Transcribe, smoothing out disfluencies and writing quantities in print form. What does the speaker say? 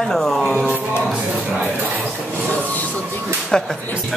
Hello.